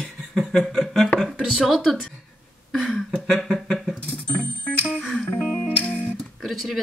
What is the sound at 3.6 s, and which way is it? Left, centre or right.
Mechanisms, centre.